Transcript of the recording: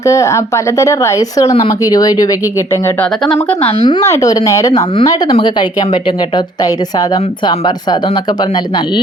പലതരം റൈസുകളും നമുക്ക് 20 രൂപയ്ക്ക് കിട്ടും കേട്ടോ. അതൊക്കെ നമുക്ക് നന്നായിട്ട് ഒരു നേരം നന്നായിട്ട് നമുക്ക് കഴിക്കാൻ പറ്റും കേട്ടോ. തൈര് സാദം, സാമ്പാർ സാദം എന്നൊക്കെ പറഞ്ഞാൽ നല്ല.